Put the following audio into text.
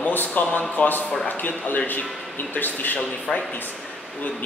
Most common cause for acute allergic interstitial nephritis would be